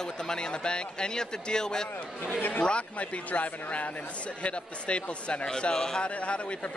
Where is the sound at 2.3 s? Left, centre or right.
Left.